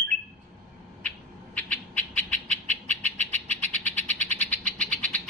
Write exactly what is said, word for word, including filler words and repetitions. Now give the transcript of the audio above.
(no speech)